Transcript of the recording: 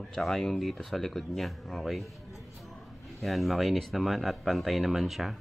Tsaka yung dito sa likod niya. Okay. Yan, makinis naman at pantay naman siya.